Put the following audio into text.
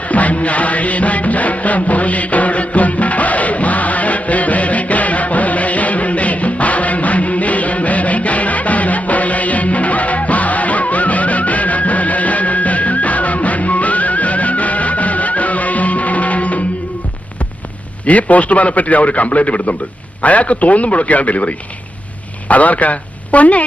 മഞ്ഞാഴി നക്ഷത്രം പൊലി കൊടുക്കും. മാനത്ത് വിതയ്ക്കണ പൊലയനുണ്ട്, അവൻ മണ്ണിലും വിതയ്ക്കണ തലക്കൊലയൻ. മാനത്ത് വിതയ്ക്കണ പൊലയനുണ്ട്, അവൻ മണ്ണിലും വിതയ്ക്കണ തലക്കൊലയൻ. ഈ പോസ്റ്റ്മാനെ പറ്റി ഞാൻ ഒരു കംപ്ലൈന്റ് വിടുന്നുണ്ട്. അയാൾക്ക് തോന്നുമ്പോഴൊക്കെയാണ് ഡെലിവറി. അതാർക്കാ? ഒന്ന്.